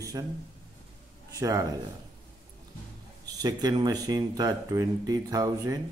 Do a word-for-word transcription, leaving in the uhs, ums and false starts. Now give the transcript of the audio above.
चार हजार। Second machine था ट्वेंटी थाउजेंड।